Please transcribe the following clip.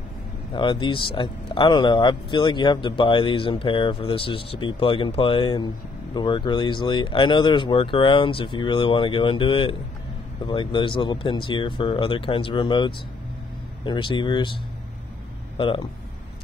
Now these, I don't know, I feel like you have to buy these in pair for this is to be plug and play and to work really easily. I know there's workarounds if you really want to go into it, with like those little pins here for other kinds of remotes and receivers. But